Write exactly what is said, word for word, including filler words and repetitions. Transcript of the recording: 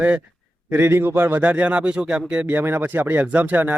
Reading ઉપર વધારે ધ્યાન આપીશું, કેમ કે બે મહિના પછી આપણી એક્ઝામ છે અને.